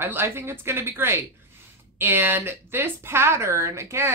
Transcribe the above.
I think it's going to be great. And this pattern, again,